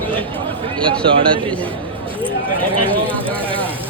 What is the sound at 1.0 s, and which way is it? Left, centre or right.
Speech, centre.